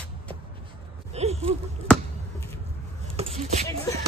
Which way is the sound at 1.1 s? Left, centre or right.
Centre.